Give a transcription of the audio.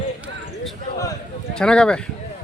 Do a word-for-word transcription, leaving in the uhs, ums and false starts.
ಚೆನ್ನಾಗವೆ.